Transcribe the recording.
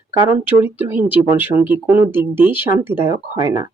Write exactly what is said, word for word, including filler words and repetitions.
কারণ চরিত্রহীন জীবনসঙ্গী কোনো দিক দিয়েই শান্তিদায়ক হয় না।